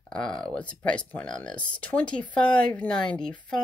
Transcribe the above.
What's the price point on this? $25.95.